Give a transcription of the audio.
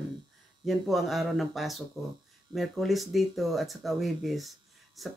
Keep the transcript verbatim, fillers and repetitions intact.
Yan po ang araw ng pasok ko. Miyerkules dito at saka Huwebes. Sa